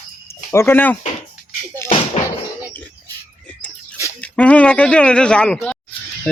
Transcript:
ওকে নাও। হুম, ওকে দিও, এটা জাল।